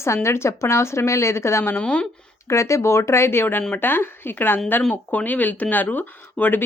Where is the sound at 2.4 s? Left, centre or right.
Left.